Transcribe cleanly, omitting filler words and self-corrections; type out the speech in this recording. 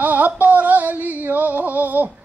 Por el hijo.